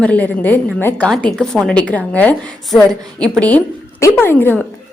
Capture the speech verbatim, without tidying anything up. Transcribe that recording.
இருந்து நம்ம கார்த்திக்கு ஃபோன் அடிக்கிறாங்க. சார், இப்படி தீபாங்கிற.